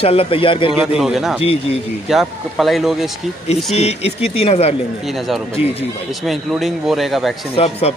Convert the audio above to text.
इंशाल्लाह तैयार करके देंगे ना। जी जी जी। क्या पलाई लोगे इसकी? इसकी 3000 लेंगे। 3000 रुपये। जी जी भाई। इसमें इंक्लूडिंग वो रहेगा वैक्सीनेशन? सब।